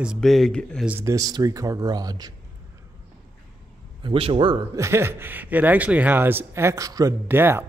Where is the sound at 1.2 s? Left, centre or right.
Right.